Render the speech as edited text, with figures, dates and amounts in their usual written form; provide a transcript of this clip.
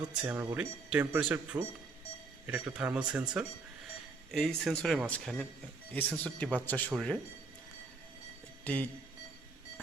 হচ্ছে আমরা বলি টেম্পারেচার প্রুব। এটা একটা থার্মাল সেন্সর। এই সেন্সরের মাঝখানে, এই সেন্সরটি বাচ্চার শরীরে একটি।